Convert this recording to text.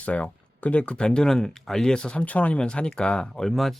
있어요. 근데 그 밴드는 알리에서 3,000원이면 사니까 얼마.